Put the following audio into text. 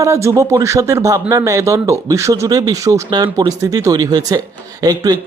যুব পরিষদের ভাবনা ন্যায়দণ্ড বিশ্বজুড়ে বিশ্ব উষ্ণায়ন পরিস্থিতি তৈরি হয়েছে। একটু।